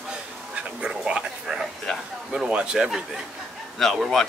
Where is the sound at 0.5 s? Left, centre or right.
Centre.